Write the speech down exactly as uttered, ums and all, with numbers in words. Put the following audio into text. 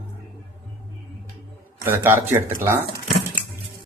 இப்போ இதை கரைச்சி எடுத்துக்கலாம்.